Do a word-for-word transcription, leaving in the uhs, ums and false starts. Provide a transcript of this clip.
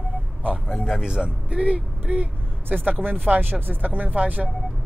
Ó, ele me avisando. Piriri, piriri. Você está comendo faixa, você está comendo faixa.